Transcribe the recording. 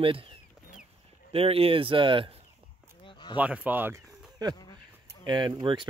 There is a lot of fog, and we're expecting.